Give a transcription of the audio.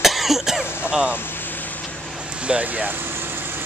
But yeah.